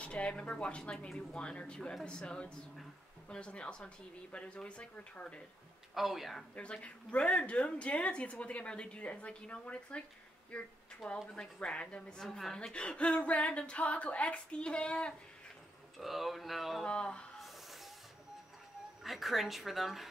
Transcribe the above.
I remember watching like maybe one or two episodes when there was something else on TV, but it was always like retarded. Oh yeah. There was like random dancing. It's the one thing I remember they do that. It's like, you know when it's like you're 12 and like random is so funny. Like random taco XD. Oh no. Oh. I cringe for them.